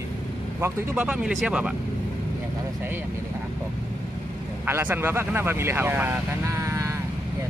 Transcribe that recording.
Waktu itu Bapak milih siapa, Pak? Ya kalau saya yang milih Ahok. Alasan Bapak kenapa milih Ahok, Pak? Ya karena ya.